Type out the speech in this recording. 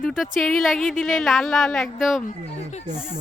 দুটো চেরি লাগিয়ে দিলে লাল লাল একদম।